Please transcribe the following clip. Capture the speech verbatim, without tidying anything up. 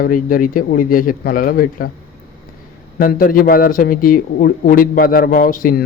Average दर इथे उडीद या शेतमालाला भेटला. नंतरची बाजार समिती उड उडीद बाजारभाव सिन्नर.